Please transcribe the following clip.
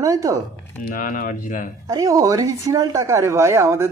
নয় তো? না না, অরিজিনাল। আরে অরিজিনাল টাকা রে ভাই, আমাদের।